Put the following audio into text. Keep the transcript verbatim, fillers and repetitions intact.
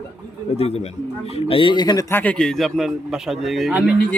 ওদিকে যাবেন। আর এ- এখানে থাকে কি যে আপনার বাসা যে? আমি নিজে।